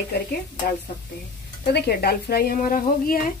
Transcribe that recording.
करके डाल सकते हैं। तो देखिए दाल फ्राई हमारा हो गया है।